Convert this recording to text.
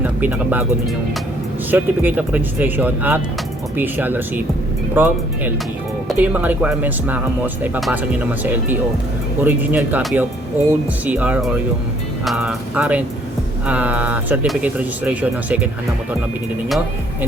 Ng pinakabago ninyong Certificate of Registration at official receipt from LTO. Ito yung mga requirements, mga kamots, na ipapasa nyo naman sa LTO. Original copy of old CR or yung current certificate registration ng second hand na motor na binili ninyo. And